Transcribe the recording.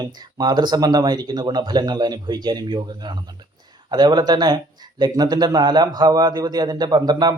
മാതൃസംബന്ധമായിരിക്കുന്ന ഗുണഫലങ്ങൾ അനുഭവിക്കാനും യോഗം കാണുന്നുണ്ട്. അതേപോലെ തന്നെ ലഗ്നത്തിന്റെ നാലാം ഭാവാധിപതി അതിന്റെ 12-ാം